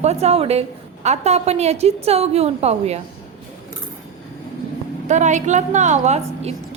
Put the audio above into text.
खूपच आवडेल. आता आपण याची चव घेऊन पाहूया. तर ऐकलात ना आवाज? इतकी.